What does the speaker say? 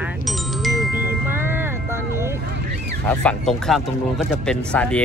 วิวดีมากตอนนี้ ครับฝั่งตรงข้ามตรงนู้นก็จะเป็นซานดิ